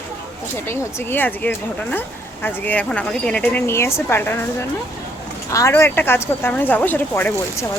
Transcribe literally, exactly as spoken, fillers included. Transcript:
তো সেটাই হচ্ছে গিয়ে আজকের ঘটনা। আজকে এখন আমাকে টেনে টেনে নিয়ে এসে পাল্টানোর জন্য। আরও একটা কাজ করতে আমরা যাবো, সেটা পরে বলছি।